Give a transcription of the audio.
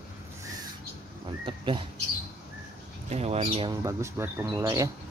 Mantep dah. Ini hewan yang bagus buat pemula ya.